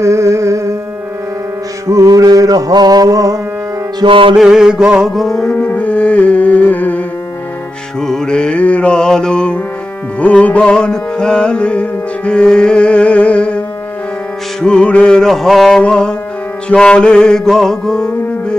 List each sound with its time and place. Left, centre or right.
0.0 s music: right
1.9 s music: right
4.0 s mantra: right
4.4 s mantra: centre
5.1 s music: centre
5.4 s music: centre
8.0 s mantra: centre
10.2 s music: centre
14.6 s music: centre